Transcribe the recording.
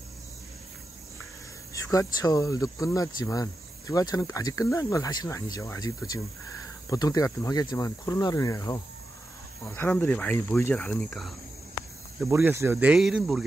휴가철도 끝났지만 휴가철은 아직 끝난 건 사실은 아니죠. 아직도 지금 보통 때 같으면 하겠지만 코로나로 인해서 사람들이 많이 모이질 않으니까 모르겠어요. 내일은 모르겠어요.